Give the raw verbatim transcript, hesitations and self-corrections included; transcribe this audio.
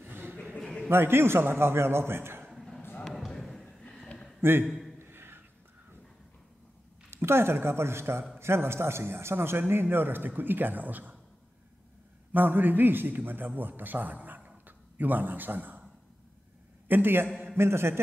Mä ei kiusallakaan vielä lopeta. Niin. Mutta ajatelkaa paljon sitä sellaista asiaa. Sano sen niin nöyrästi kuin ikänä osaa. Mä oon yli viisikymmentä vuotta saarnannut Jumalan sanaa. En tiedä, miltä se